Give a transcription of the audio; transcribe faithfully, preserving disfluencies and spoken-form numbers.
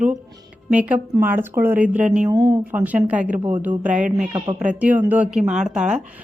Makeup ಮಾಡಿಸ್ಕೊಳ್ಳೋರಿದ್ರೆ ನೀವು ಫಂಕ್ಷನ್ಗಾಗಿರ್ಬೋದು, bride makeup ಪ್ರತಿಯೊಂದು ಆಕಿ ಮಾಡ್ತಾಳೆ.